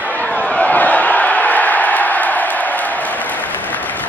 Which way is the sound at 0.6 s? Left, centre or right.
Centre.